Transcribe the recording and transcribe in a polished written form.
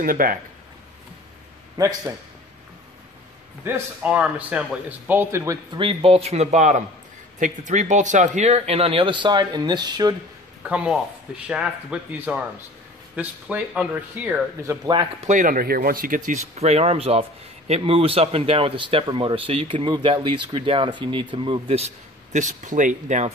In the back. Next thing, this arm assembly is bolted with 3 bolts from the bottom. Take the 3 bolts out here and on the other side, and this should come off, the shaft with these arms. This plate under here, there's a black plate under here. Once you get these gray arms off, it moves up and down with the stepper motor. So you can move that lead screw down if you need to move this plate down.